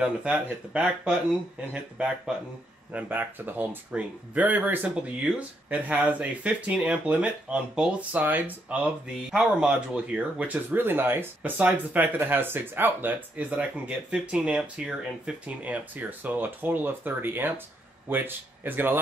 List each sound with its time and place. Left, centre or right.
0.0 s speech: centre
8.2 s speech: right
9.3 s speech: centre; by 18.9 s right